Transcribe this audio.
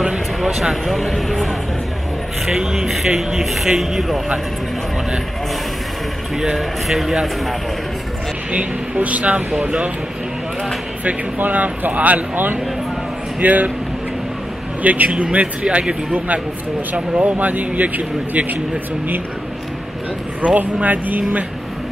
رو می‌تونید باش انجام بدید و خیلی خیلی خیلی راحتتون می‌کنه توی خیلی از موارد. این پشتم بالا فکر می‌کنم تا الان یه کیلومتری اگه دروغ نگفته باشم راه اومدیم، 1 کیلومتر، 1 کیلومتر و نیم راه اومدیم.